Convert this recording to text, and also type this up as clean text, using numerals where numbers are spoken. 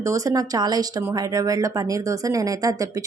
దోశ నాకు చాలా ఇష్టము. హైదరాబాద్లో పన్నీర్ దోశ నేనైతే అది తెప్పించుకున్నాను.